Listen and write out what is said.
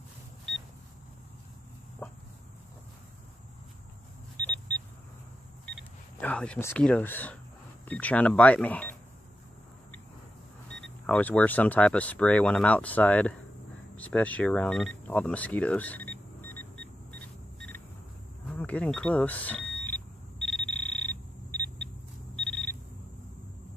Oh, these mosquitoes keep trying to bite me. I always wear some type of spray when I'm outside, especially around all the mosquitoes. I'm getting close.